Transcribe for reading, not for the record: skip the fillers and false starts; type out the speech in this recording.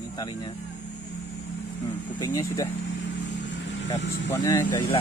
Ini talinya. Putingnya sudah, sponnya sudah hilang.